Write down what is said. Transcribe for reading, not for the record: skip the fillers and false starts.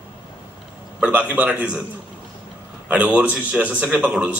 पण बाकी मराठीच आहेत आणि ओव्हरसीजचे असे सगळे पकडून.